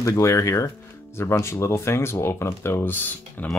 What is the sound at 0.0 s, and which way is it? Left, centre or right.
Speech, left.